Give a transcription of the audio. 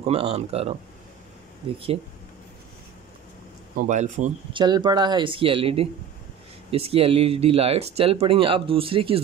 को मैं ऑन कर रहा हूँ। देखिए मोबाइल फ़ोन चल पड़ा है, इसकी LED lights चल पड़ी हैं। अब दूसरी की।